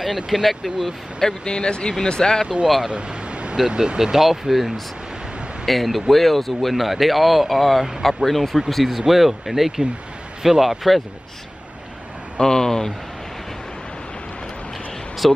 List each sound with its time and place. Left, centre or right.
0.0 s speech: centre
1.2 s speech: left
2.4 s speech: right
2.9 s vehicle: right
3.5 s speech: right
4.0 s speech: centre
8.8 s speech: centre
12.4 s speech: left
15.2 s speech: centre